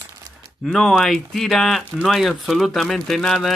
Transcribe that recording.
No hay tira, no hay absolutamente nada.